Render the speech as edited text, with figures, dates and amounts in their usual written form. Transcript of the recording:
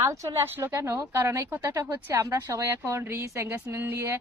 লাল চলে আসলো কেন? কারণ এই কথাটা হচ্ছে আমরা সবাই এখন রিচ এঙ্গেজমেন্ট নিয়ে।